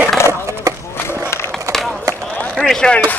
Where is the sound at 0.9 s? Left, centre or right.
Left.